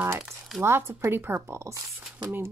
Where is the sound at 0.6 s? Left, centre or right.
Right.